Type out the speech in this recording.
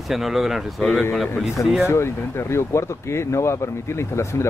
No logran resolver con la policía. Se anunció el intendente de Río Cuarto que no va a permitir la instalación de la